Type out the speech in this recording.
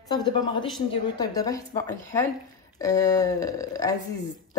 صافي دابا ما غاديش نديرو يطيب دابا حيت باقي الحال. عزيز.